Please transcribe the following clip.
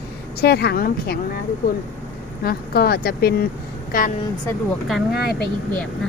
แช่ถังน้ำแข็งนะทุกคน เนาะก็จะเป็นการสะดวกการง่ายไปอีกแบบนะ